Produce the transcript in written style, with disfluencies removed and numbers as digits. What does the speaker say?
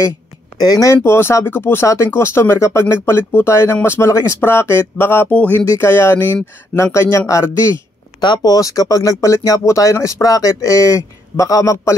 Eh ngayon po, sabi ko po sa ating customer, kapag nagpalit po tayo ng mas malaking sprocket, baka po hindi kayanin ng kanyang RD. Tapos kapag nagpalit nga po tayo ng sprocket, eh baka magpalit